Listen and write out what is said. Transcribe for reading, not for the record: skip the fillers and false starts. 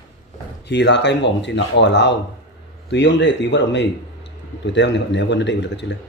Hi la kai maw hong ci na, aw lau. Tui hong deih, tui vot om ei. Tuite hong ne vot na deih uh le ka ci le.